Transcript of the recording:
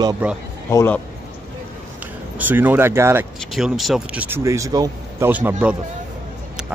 Up, bro. Hold up. So you know that guy that killed himself just 2 days ago? That was my brother.